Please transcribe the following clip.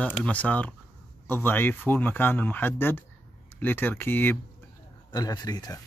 المسار الضعيف هو المكان المحدد لتركيب العفريتة.